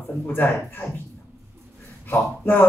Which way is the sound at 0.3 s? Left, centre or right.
Left.